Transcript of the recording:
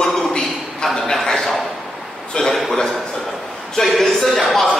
温度低，它能量太少了，所以它就不会再产生了。所以原生氧化层。